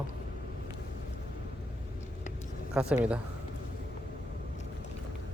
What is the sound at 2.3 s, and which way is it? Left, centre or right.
Vehicle, left.